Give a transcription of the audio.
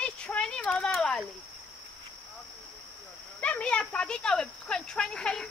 ჩვენი მომავალი. და მე აქ დაგიტოვებთ თქვენ ჩვენი ხელი.